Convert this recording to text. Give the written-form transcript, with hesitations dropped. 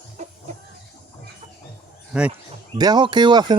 হ্যাঁ, দেখো কেউ আছে।